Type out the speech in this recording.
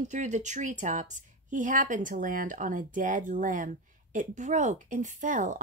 Through the treetops, he happened to land on a dead limb. It broke and fell.